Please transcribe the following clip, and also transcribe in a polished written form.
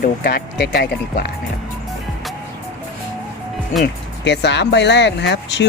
ดูการ์ดใกล้ๆกันดีกว่านะครับ เกรด3ใบแรกนะครับ ชื่อ